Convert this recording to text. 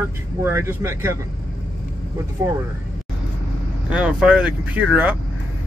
Where I just met Kevin with the forwarder. Now I'll fire the computer up.